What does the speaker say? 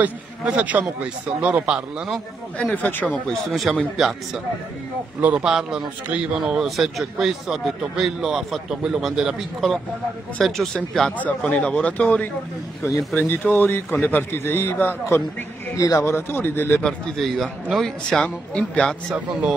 Noi facciamo questo, loro parlano e noi facciamo questo, noi siamo in piazza. Loro parlano, scrivono, Sergio è questo, ha detto quello, ha fatto quello quando era piccolo. Sergio sta in piazza con i lavoratori, con gli imprenditori, con le partite IVA, con i lavoratori delle partite IVA. Noi siamo in piazza con loro.